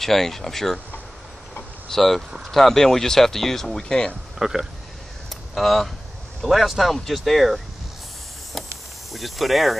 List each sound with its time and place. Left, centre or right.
0.0 s speech: centre
1.9 s speech: centre
4.4 s speech: centre
5.3 s a sound: centre
6.4 s speech: centre
9.1 s speech: centre